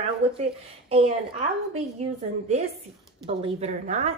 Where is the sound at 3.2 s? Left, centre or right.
Right.